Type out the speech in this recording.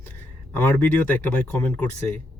আমার ভিডিওতে একটা ভাই কমেন্ট করছে।